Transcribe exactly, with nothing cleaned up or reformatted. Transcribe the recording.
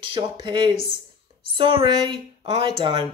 Shop is? Sorry, I don't.